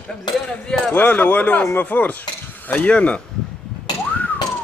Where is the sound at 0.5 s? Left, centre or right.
Centre.